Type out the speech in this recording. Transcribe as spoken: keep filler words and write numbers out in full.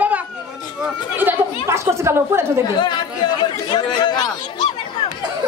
বাবা, এটা তো পাস করছে কালো পুরো তো দেখবে।